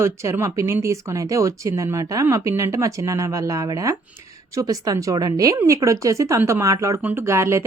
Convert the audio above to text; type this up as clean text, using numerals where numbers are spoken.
వచ్చారు. మా పిన్నిని తీసుకొని అయితే వచ్చిందనమాట. మా పిన్ని అంటే మా చిన్నాన్న వాళ్ళ ఆవిడ. చూపిస్తాను చూడండి. ఇక్కడ వచ్చేసి తనతో మాట్లాడుకుంటూ గారెలు అయితే.